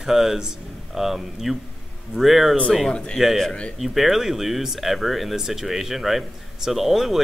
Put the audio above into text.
Because you rarely, Still a lot of damage, right? You barely lose ever in this situation, right? So the only way